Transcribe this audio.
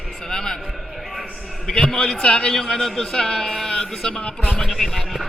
Salamat. Bigay mo ulit sa akin yung ano doon sa mga promo nyo kay Mami.